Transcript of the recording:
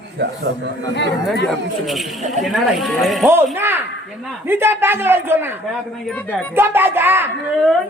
என்னடா இது? ஓ, என்ன? என்ன? நீ தான் பேக்ல வந்து சொன்ன. பேக் தான், எது பேக்? இதான் பேக்கா?